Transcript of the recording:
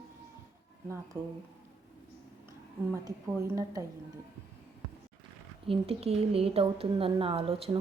నాకు మతిపోయినట్టయింది. ఇంటికి లేట్ అవుతుందన్న ఆలోచన.